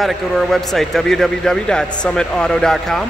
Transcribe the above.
Go to our website, www.summitauto.com.